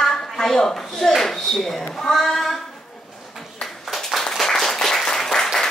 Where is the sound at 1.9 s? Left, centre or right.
Centre.